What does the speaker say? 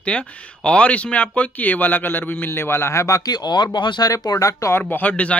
हैं। और इसमें आपको एक ये वाला कलर भी मिलने वाला है। बाकी और बहुत सारे प्रोडक्ट और बहुत डिजाइन।